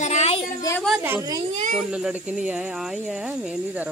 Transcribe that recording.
देखो धर रही हैं। कुल लड़की नहीं है, आई है मेहंदी धर।